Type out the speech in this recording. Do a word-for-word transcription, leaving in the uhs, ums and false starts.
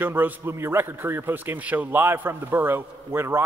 Joan Rosebloom, your Record Courier post-game show live from the Borough, where the Rock.